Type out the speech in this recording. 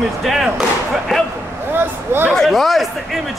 Image down forever. That's right. Because that's the image.